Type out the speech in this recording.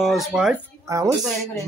His wife, Alice.